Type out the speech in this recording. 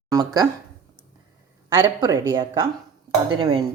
നമുക്ക് അരപ്പ് റെഡിയാക്കാം. അതിനു വേണ്ടി.